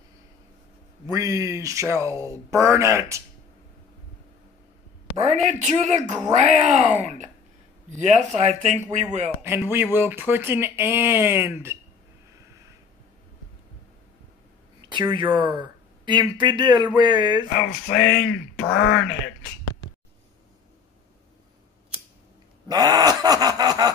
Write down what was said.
We shall burn it. Burn it to the ground. Yes, I think we will. And we will put an end to your infidel ways of saying burn it.